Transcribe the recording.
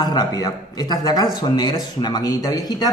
Más rápida. Estas de acá son negras, es una maquinita viejita.